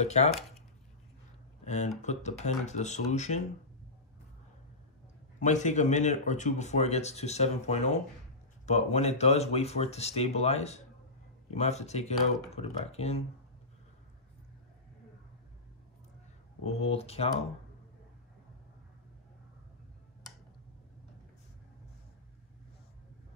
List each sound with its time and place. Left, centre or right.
0.0 s speech: left
0.3 s speech: centre
1.6 s a sound: left
2.0 s speech: left
5.4 s speech: left
16.6 s speech: left